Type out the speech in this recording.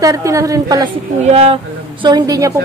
30 na rin pala si Kuya. So, hindi niya po